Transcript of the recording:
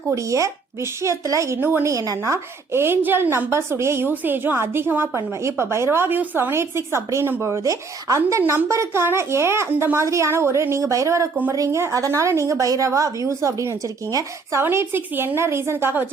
கூடிய விஷயத்தில் இன்னும் ஒன்று என்னென்னா, ஏஞ்சல் நம்பர்ஸுடைய யூசேஜும் அதிகமாக பண்ணுவேன். இப்போ பைரவா வியூஸ் 786 அப்படின்னும் பொழுது அந்த நம்பருக்கான ஏன் அந்த மாதிரியான ஒரு நீங்கள் பைரவரை கும்பிட்றீங்க, அதனால் நீங்கள் பைரவா வியூஸ் அப்படின்னு வச்சுருக்கீங்க. 786 என்ன ரீசனுக்காக?